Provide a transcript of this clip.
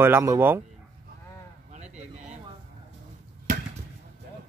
15-14.